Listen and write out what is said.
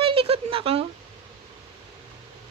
Malikot na ko.